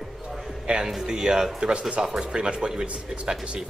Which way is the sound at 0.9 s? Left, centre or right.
Centre.